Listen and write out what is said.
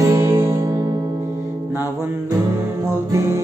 Na von lungmol te.